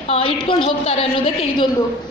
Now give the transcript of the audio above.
ಇಟ್ಕೊಂಡು ಹೋಗ್ತಾರೆ ಅನ್ನೋದಕ್ಕೆ ಇದೊಂದು.